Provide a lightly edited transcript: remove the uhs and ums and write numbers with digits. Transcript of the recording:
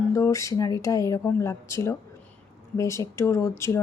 সুন্দর সিনারিটা এরকম লাগছিল, বেশ একটু রোদ ছিল।